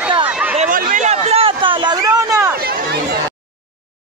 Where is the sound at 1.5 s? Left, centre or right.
Right.